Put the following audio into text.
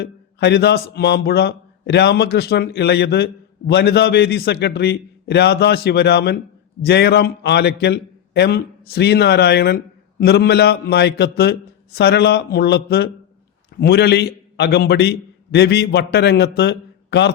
Haridas Mampuzha, Ramakrishnan Elayath, Vanithavedi secretary Radha Sivaraman, Jayaram Alakkal, M Sreenarayanan, Nirmala Nayakkath, Sarala Mullath, Murali Akampadi, Ravi Vattarangath,